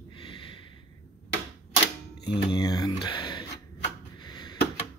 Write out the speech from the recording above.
And